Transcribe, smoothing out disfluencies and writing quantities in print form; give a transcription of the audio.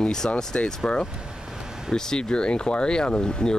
Nissan of Statesboro. Received your inquiry on a new